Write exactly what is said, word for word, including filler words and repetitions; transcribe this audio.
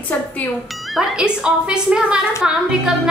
सकती हूँ, पर इस ऑफिस में हमारा काम रिकॉग्नाइज।